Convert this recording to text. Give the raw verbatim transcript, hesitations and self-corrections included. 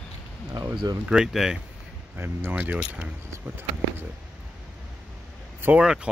That was a great day. I have no idea what time it is. What time is it? Four o'clock.